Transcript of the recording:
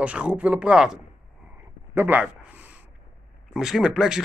Als groep willen praten. Dat blijft. Misschien met plexi.